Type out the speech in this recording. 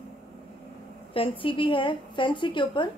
Fancy भी है, fancy के ऊपर।